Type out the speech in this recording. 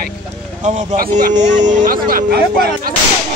Ama bravo.